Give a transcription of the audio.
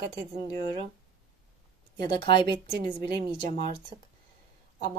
Dikkat edin diyorum. Ya da kaybettiniz, bilemeyeceğim artık. Ama